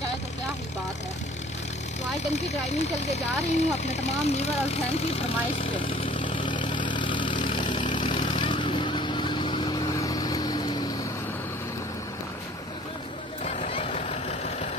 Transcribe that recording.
तो क्या ही बात है। तो आज डंकी ड्राइविंग के लिए जा रही हूँ अपने तमाम व्यूअर और फैन की फरमाइश पे।